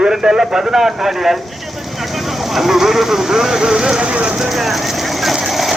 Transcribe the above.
இரண்டல்ல 14 வண்டிகள். அந்த வீடியோ வந்துருங்க.